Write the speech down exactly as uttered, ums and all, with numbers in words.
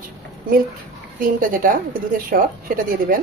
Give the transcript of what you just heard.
Milk ক্রিমটা যেটা দুধের সর, সেটা দিয়ে দেবেন।